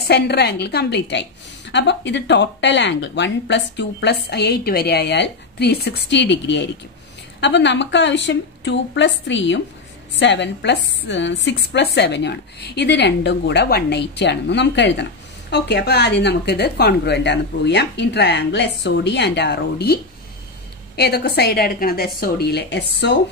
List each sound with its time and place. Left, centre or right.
0.1 s speech: left